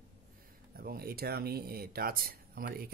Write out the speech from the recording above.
এবং এটা আমি টাচ আমার।